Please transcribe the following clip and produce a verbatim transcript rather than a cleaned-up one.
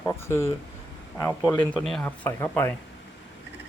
ก็คือ เอาตัวเลนส์ตัวนี้นะครับ ใส่เข้าไป